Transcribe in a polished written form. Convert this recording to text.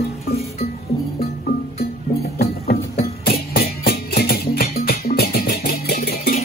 (no speech)